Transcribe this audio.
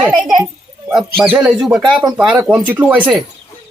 લઈ જાય. આ બધે લઈ જુ બકા, પણ મારે કોમ ચેટલું હોય છે.